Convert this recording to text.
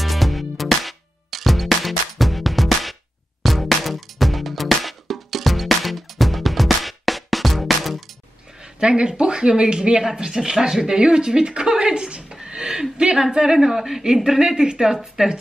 За, ингээл бүх юмыг л би газарчлаа шүү дээ. Юу ч мэдэхгүй байж. Би ганцаараа нөгөө интернет ихтэй утастай.